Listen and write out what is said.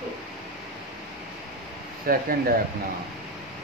Second है अपना।